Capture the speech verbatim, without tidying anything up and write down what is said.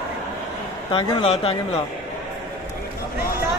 टांगे मिला, टांगे मिला।